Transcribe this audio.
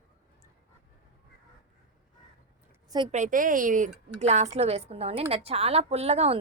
So ఇప్పుడైతే ఈ గ్లాస్లో వేసుకుందామండి. చాలా పుల్లగా ఉంది.